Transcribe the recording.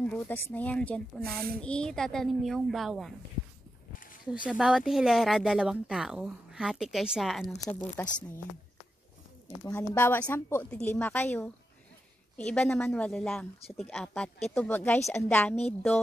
Butas na yan, dyan po namin itatanim yung bawang. So sa bawat hilera, dalawang tao. Hati kayo sa, ano, sa butas na yan. Yan, kung halimbawa 10, tig 5 kayo. Yung iba naman 8 lang. So tig 4. Ito guys, ang dami.